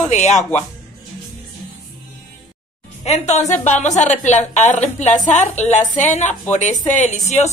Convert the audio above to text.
De agua. Entonces vamos a reemplazar la cena por este delicioso.